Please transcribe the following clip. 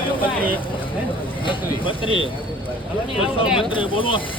32, 32, 232 બોલો.